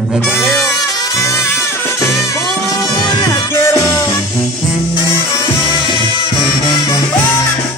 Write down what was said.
Leo. Y cómo la quiero.